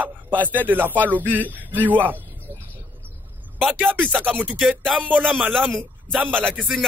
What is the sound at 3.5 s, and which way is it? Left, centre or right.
Speech, right.